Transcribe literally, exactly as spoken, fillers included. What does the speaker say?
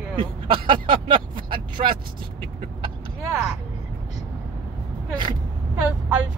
You. I don't know if I trust you. Yeah. Because I.